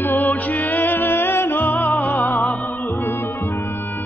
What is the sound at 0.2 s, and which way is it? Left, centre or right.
Music, left.